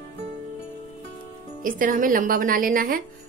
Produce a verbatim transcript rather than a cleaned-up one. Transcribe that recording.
इस तरह हमें लंबा बना लेना है।